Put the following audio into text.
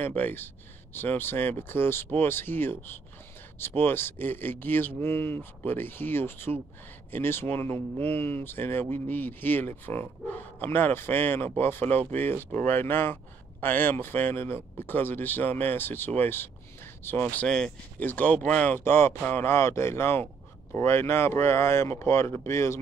Base. See what I'm saying? Because sports heals. Sports, it gives wounds, but it heals too. And it's one of the wounds and that we need healing from. I'm not a fan of Buffalo Bills, but right now, I am a fan of them because of this young man situation. So I'm saying, it's go Browns dog pound all day long. But right now, bro, I am a part of the Bills.